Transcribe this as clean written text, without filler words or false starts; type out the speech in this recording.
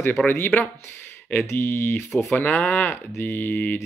Le parole di Ibra, di Fofana, di